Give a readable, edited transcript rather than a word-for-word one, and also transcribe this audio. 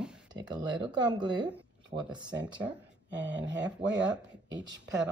Take a little gum glue for the center and halfway up each petal.